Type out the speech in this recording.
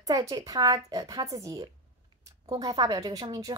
在他自己公开发表这个声明之。